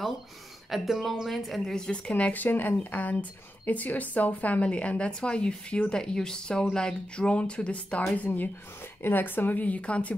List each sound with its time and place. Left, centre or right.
0.7 s speech: centre
1.8 s speech: left
8.1 s speech: left